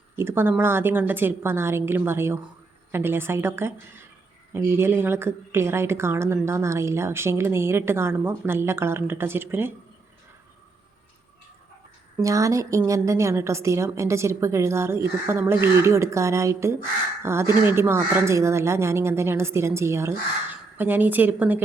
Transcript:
ഇതിപ്പോൾ നമ്മൾ ആദ്യം കണ്ട ചെരുപ്പാന്ന് ആരെങ്കിലും പറയോ? കണ്ടില്ലേ സൈഡൊക്കെ? വീഡിയോയിൽ നിങ്ങൾക്ക് ക്ലിയറായിട്ട് കാണുന്നുണ്ടോയെന്ന് അറിയില്ല, പക്ഷേങ്കിൽ നേരിട്ട് കാണുമ്പോൾ നല്ല കളറുണ്ട് കേട്ടോ ചെരുപ്പിന്. ഞാൻ ഇങ്ങനെ തന്നെയാണ് കേട്ടോ സ്ഥിരം എന്റെ ചെരുപ്പ് കഴുകാറ്. ഇതിപ്പോൾ നമ്മൾ വീഡിയോ എടുക്കാനായിട്ട് അതിന് വേണ്ടി മാത്രം ചെയ്തതല്ല, ഞാനിങ്ങനെ തന്നെയാണ് സ്ഥിരം ചെയ്യാറ്. അപ്പോൾ ഞാൻ ഈ ചെരുപ്പ് ഒന്ന്